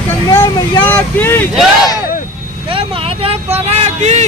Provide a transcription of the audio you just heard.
गंगा मैया की जय, जय महादेव बाबा की।